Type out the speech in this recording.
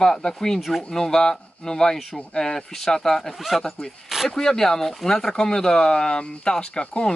Va da qui in giù, non va in su, è fissata qui. E qui abbiamo un'altra comoda tasca con